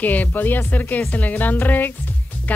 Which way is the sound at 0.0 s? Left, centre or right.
Left.